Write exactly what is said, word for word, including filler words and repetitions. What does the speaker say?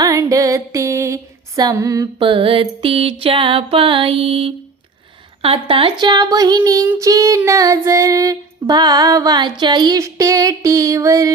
भांडते संपत्तीच्या पायी. आताच्या बहिणींची नजर भावाच्या इस्टेटीवर.